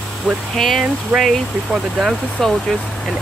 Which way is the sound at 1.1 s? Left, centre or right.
Right.